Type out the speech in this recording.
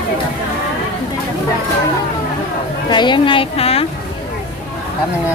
ขายยังไงคะ แป๊บนึงนะ